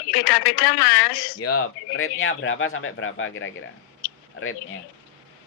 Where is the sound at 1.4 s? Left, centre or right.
Left.